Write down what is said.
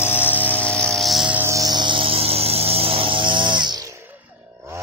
(no speech)